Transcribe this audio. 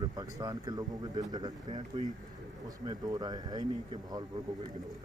पाकिस्तान के लोगों के दिल धड़कते हैं। कोई उसमें दो राय है ही नहीं कि बहावलपुर को कोई इग्नोर।